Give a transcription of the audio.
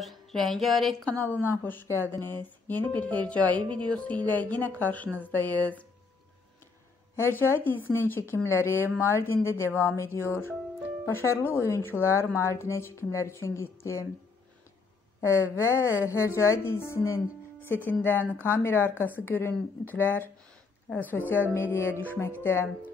Rengarenk kanalına hoş geldiniz. Yeni bir Hercai videosu ile yine karşınızdayız. Hercai dizisinin çekimleri Mardin'de devam ediyor. Başarılı oyuncular Mardin'e çekimler için gitti. Ve Hercai dizisinin setinden kamera arkası görüntüler sosyal medyaya düşmekte.